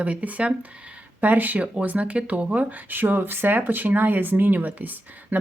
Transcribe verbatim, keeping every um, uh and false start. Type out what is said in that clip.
З'явитися перші ознаки того, що все починає змінюватись.